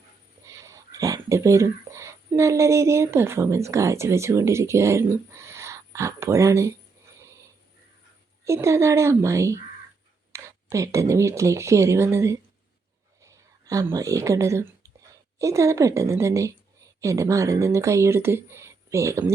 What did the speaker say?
രണ്ടുപേരും നല്ല രീതിയിൽ പെർഫോമൻസ് കാഴ്ചവെച്ചുകൊണ്ടിരിക്കുകയായിരുന്നു. അപ്പോഴാണ് ഇത്താത്തയുടെ അമ്മായി പെട്ടെന്ന് വീട്ടിലേക്ക് കയറി വന്നത്. അമ്മായിയെ കണ്ടതും ഇത്താത്ത പെട്ടെന്ന് തന്നെ എന്റെ മാറിൽ നിന്ന് കൈയെടുത്ത് വേഗം.